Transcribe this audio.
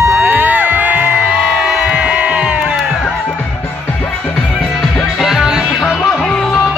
रानी हमहू।